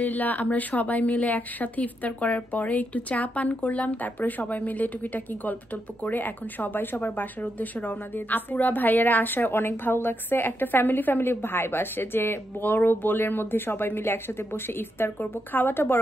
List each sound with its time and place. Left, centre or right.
0.0 s speech: left